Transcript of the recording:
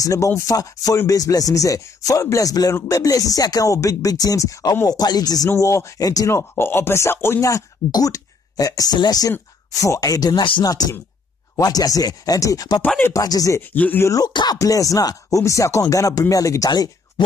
Ne bɔn fa foreign based players ni sɛ foreign players no bebree sisi akan wɔ big big teams, ɔmo wɔ qualities no wɔ, nti no ɔpɛ sɛ onya good selection for the national team. Wate aseɛ? Nti papa ne pa kyerɛ sɛ yɛ local players na wɔn si akɔn Ghana Premier League kyale.